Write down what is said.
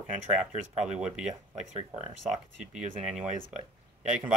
Working on tractors probably would be like 3/4 inch sockets you'd be using anyways, but yeah, you can buy.